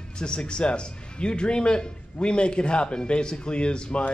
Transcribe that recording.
to success. You dream it, we make it happen, basically is my